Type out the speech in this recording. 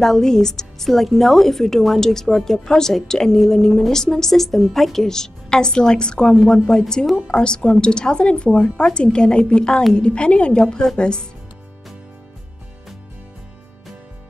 List. Select No if you don't want to export your project to any learning management system package. And select SCORM 1.2 or SCORM 2004 or Tin Can API depending on your purpose.